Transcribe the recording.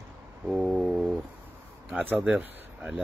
واعتذر على.